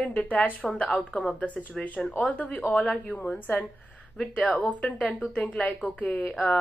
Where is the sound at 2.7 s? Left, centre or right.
Centre.